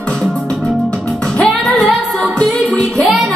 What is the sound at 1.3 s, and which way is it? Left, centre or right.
Music, centre.